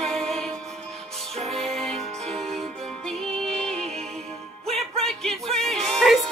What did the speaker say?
Strength to believe. We're breaking free. High